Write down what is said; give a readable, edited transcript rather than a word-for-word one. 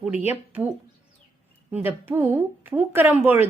கூடிய பூ. இந்த பூ பூக்கிற பொழுது.